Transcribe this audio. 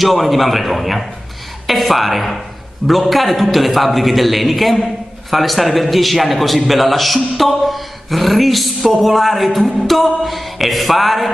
Giovani di Manfredonia e fare bloccare tutte le fabbriche dell'Enichem, farle stare per 10 anni così bella all'asciutto, rispopolare tutto e fare